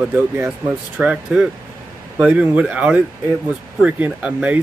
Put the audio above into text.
A dope ass track to it. But even without it, it was freaking amazing.